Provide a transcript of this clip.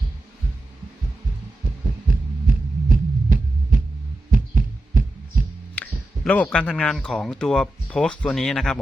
ระบบการทำงานของตัวโพสต์ตัวนี้นะครับ